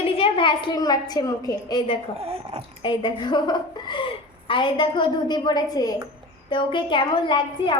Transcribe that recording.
নিজে ভ্যাসলিন মাখছে মুখে, এই দেখো, এই দেখো, আর এই দেখো ধুতি পড়েছে। তো ওকে কেমন লাগছে?